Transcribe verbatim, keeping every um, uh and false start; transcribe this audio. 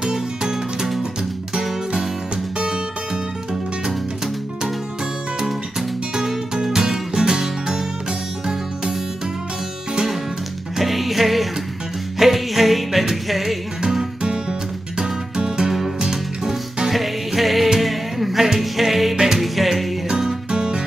Hey, hey, hey, hey, baby, hey. Hey, hey, hey, hey, baby, hey.